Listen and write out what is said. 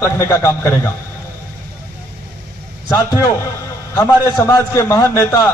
रखने का काम करेगा। साथियों, हमारे समाज के महान नेता।